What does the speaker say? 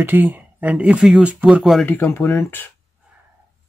And if we use poor quality component,